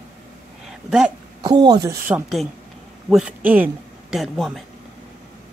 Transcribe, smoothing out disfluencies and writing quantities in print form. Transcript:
That causes something within that woman.